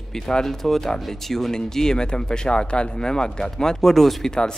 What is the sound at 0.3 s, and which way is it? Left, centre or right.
Speech, centre.